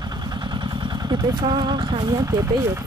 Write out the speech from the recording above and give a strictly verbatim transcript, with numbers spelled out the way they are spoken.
Giờ bây giờ khai nhá chị bây giờ.